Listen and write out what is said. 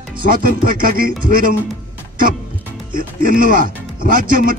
ಸ್ವಾತಂತ್ರ್ಯಕ್ಕಾಗಿ freedom cup ಎನ್ನುವ ರಾಜ್ಯ ಮಟ್ಟ.